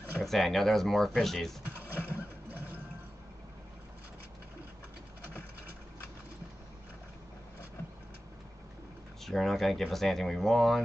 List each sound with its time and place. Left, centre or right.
0.2 s speech: centre
2.0 s a sound: right
9.2 s speech: centre